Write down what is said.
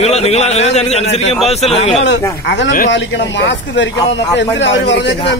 നിങ്ങൾ അനുസരിക്കാൻ ബാധ്യസ്ഥല്ലേ? നിങ്ങൾ അകലം പാലിക്കണം, മാസ്ക് ധരിക്കണം എന്നൊക്കെ എന്തിനാ അവർ പറഞ്ഞേക്കുന്നത്?